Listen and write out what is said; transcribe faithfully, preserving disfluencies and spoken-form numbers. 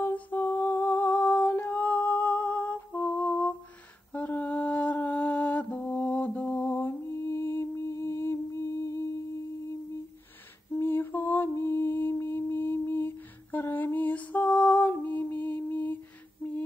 Соль, соль, ля, фа, ре, ре, до, до, ми, ми, ми, ми, ми, фа, ми, ми, ми, ми, ре, ми, соль, ми, ми, ми, ми.